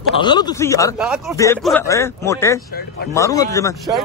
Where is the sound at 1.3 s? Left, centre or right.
Centre.